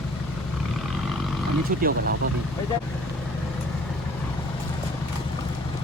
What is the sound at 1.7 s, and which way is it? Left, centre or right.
Speech, right.